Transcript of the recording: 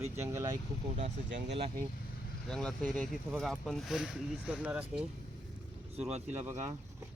जंगल आहे, खूप मोठं असं जंगल आहे. जंगलाचा एरिया आहे. तिथं बघा आपण त्वरित रिलीज करणार आहे. सुरुवातीला बघा.